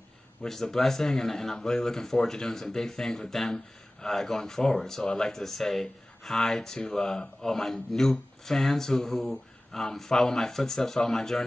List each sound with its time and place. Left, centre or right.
0.4 s speech: centre